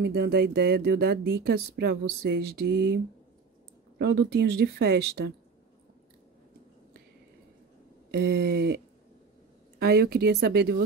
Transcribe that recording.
Me dando a ideia de eu dar dicas para vocês de produtinhos de festa. Aí eu queria saber de